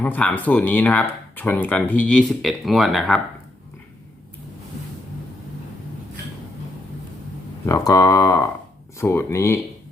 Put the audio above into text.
ทั้ง 3 สูตรนี้นะครับ ชนกันที่ 21 งวดนะครับ แล้วก็ สูตรนี้